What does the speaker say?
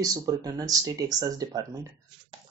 Superintendent, State Excise Department.